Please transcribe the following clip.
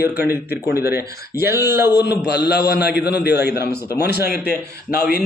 ದೇವ್ರ ಕಣ್ಣಿಗೆ ತಿರ್ಕೊಂಡಿದ್ದಾರೆ. ಎಲ್ಲವನ್ನು ಬಲ್ಲವನಾಗಿದ್ದನು ದೇವರಾಗಿದ್ದಾನೆ. ನಮ್ಮ ಸ್ತೋತ್ರ. ಮನುಷ್ಯನಾಗಿರುತ್ತೆ ನಾವು.